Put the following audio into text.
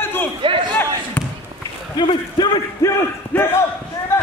Yes! Yes!